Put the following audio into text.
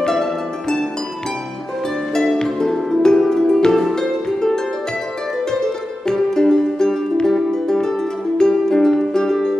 (no speech)